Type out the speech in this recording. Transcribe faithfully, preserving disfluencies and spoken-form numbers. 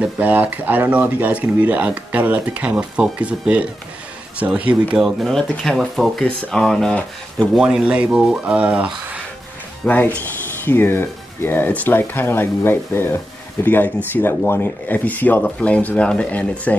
The back, I don't know if you guys can read it. I gotta let the camera focus a bit. So here we go. I'm gonna let the camera focus on uh, the warning label uh, right here. Yeah, it's like kind of like right there. If you guys can see that warning, if you see all the flames around it, and it's saying